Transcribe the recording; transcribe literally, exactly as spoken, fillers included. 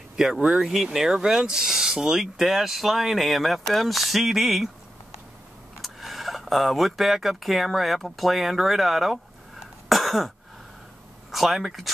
You got rear heat and air vents, sleek dash line, A M F M, C D, uh, with backup camera, Apple Play, Android Auto, climate control.